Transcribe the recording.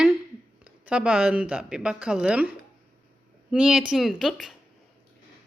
Tabağında bir bakalım. Niyetini tut.